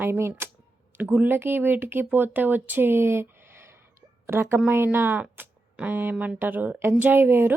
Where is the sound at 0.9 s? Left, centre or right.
Right.